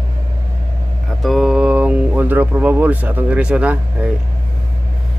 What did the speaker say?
Atong all draw probables atong ireso na kay.